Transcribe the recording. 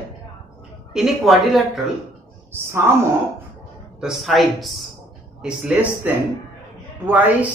In a quadrilateral, sum of the sides is less than twice.